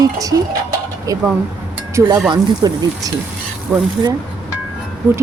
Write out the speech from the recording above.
দিচ্ছি এবং চুলা বন্ধ করে দিচ্ছি। বন্ধুরা, পুঁটি।